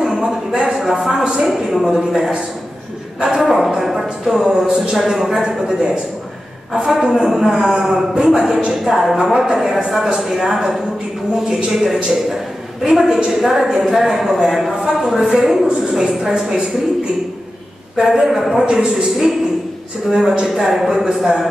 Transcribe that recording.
In un modo diverso, la fanno sempre in un modo diverso. L'altra volta il Partito Socialdemocratico Tedesco ha fatto prima di accettare, una volta che era stata spiegata tutti i punti, eccetera, eccetera, prima di accettare di entrare nel governo, ha fatto un referendum tra i suoi iscritti, per avere l'appoggio dei suoi iscritti, se doveva accettare poi questa.